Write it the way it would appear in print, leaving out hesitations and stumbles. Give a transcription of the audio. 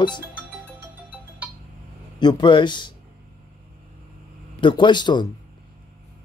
You press the question.